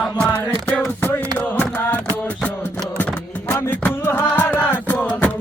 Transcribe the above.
আমার কেউ সইও না গো সজনী, আমি কুলহারা।